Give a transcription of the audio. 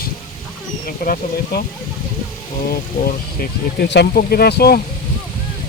Ilang piraso ba ito? 2, 4, 6, 18, 10 piraso.